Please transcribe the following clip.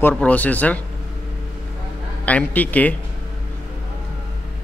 Core processor MTK.